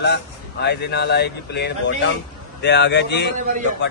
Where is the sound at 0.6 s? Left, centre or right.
Left.